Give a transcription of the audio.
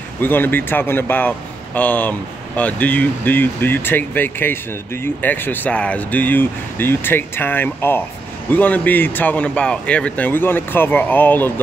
We're going to be talking about do you take vacations? Do you exercise? Do you take time off? We're going to be talking about everything. We're going to cover all of